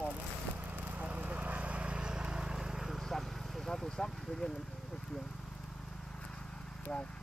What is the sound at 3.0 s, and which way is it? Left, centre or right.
Vehicle, centre.